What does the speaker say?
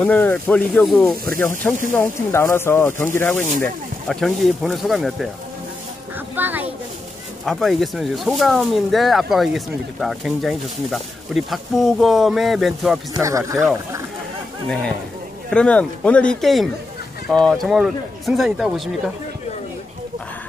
오늘 볼 이겨고 이렇게 청팀과 홍팀 나눠서 경기를 하고 있는데 경기 보는 소감이 어때요? 아빠가 이겼어요. 아빠가 이겼으면 좋겠다. 소감인데 아빠가 이겼으면 좋겠다. 굉장히 좋습니다. 우리 박보검의 멘트와 비슷한 것 같아요. 네. 그러면 오늘 이 게임 정말로 승산이 있다고 보십니까?